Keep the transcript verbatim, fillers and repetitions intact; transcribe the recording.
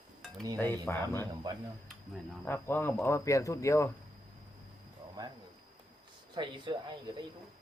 วันนี้ ได้ป่ามา วันเนาะ แม่นอน ถ้ากว้างก็บอกว่าเปลี่ยนชุดเดียว ออกมาใส่เสื้อไอ้ก็ได้ดู